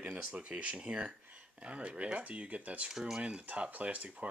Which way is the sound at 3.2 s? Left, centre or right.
Right.